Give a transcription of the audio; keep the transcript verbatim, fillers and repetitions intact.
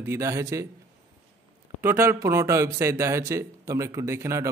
দিয়ে দেওয়া হয়েছে। টোটাল পনেরোটা ওয়েবসাইট দেওয়া হয়েছে, তোমরা একটু দেখে নাও।